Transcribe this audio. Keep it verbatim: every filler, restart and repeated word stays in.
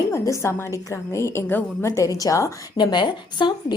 வந்து சமாளிக்கிறாங்க. எங்க உண்மை தெரிஞ்சா நம்ம சாமுண்டி.